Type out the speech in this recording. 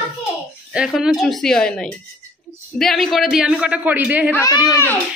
এখনো চুষি হয় নাই। দে আমি করে দিই, আমি কটা করি দে, হে তাড়াতাড়ি হয়ে যাবে।